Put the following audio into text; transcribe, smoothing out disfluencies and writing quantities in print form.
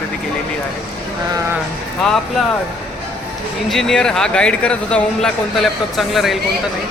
खरेदी केलेली आहे. हा आपला इंजिनियर, हा गाईड करत होता ओमला, कोणता लॅपटॉप चांगला राहील, कोणता नाही.